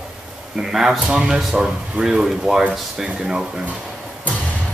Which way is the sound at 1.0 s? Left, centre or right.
Right.